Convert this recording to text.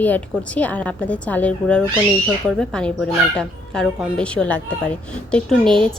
Add করছি। আর আপনাদের চালের গুঁড়ার উপর নির্ভর করবে পানির পরিমাণটা, কারো কম বেশিও লাগতে পারে। তো একটু নেড়ে।